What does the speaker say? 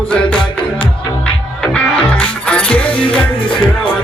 Że tak. A kiedy będziesz miała